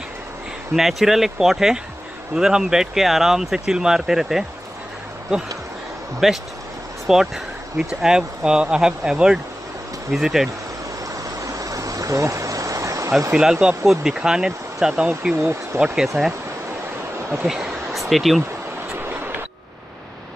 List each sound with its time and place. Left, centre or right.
0.7 s speech: centre
6.2 s speech: centre
11.2 s stream: right
13.3 s speech: centre
15.3 s speech: right
15.8 s speech: centre
17.5 s a sound: centre
18.9 s a sound: right